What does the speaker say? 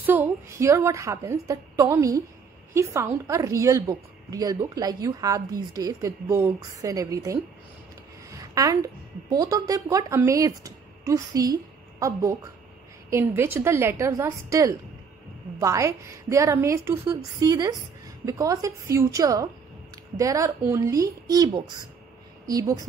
So here what happens, that Tommy, he found a real book like you have these days with books and everything. And both of them got amazed to see a book in which the letters are still. Why they are amazed to see this? Because in future there are only e-books. E-books.